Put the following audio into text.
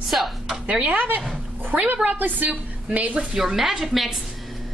So there you have it. Cream of broccoli soup made with your Magimix.